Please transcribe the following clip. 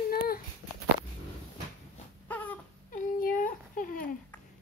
No. Yeah.